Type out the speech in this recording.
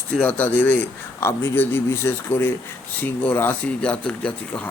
স্থিরতা দেবে আপনি যদি বিশেষ করে সিংহ রাশির জাতক জাতিকা হন।